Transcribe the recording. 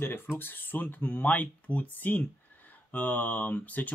De reflux sunt mai puțin, să zicem,